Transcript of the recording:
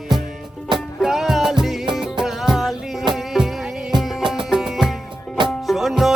কালি কালি শোনো।